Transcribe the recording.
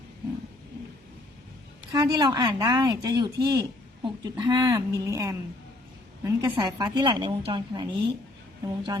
ค่าที่เราอ่านได้จะอยู่ที่ 6.5 มิลลิแอมป์ นั้นกระแสไฟฟ้าที่ไหลในวงจรขณะนี้ในวงจร